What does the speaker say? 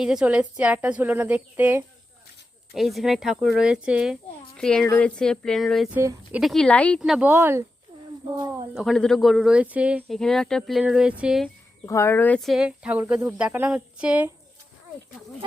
এই যে চলে এসেছি আর একটা ঝুলনা দেখতে। এই যেখানে ঠাকুর রয়েছে, ট্রেন রয়েছে, প্লেন রয়েছে। এটা কি লাইট না বল? বল। ওখানে দুটো গরু রয়েছে, এখানে একটা প্লেন রয়েছে, ঘর রয়েছে, ঠাকুরকে ধূপ দেখানো হচ্ছে।